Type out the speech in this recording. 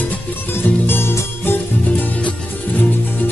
(no speech)